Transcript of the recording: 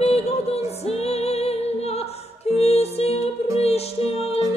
Donzella, che si aprisce.